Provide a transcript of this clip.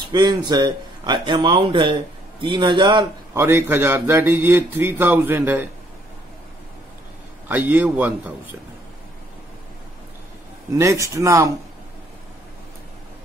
Expense है, amount है 3000 और 1000, that is ये 3000 है और ये 1000 है। नेक्स्ट नाम।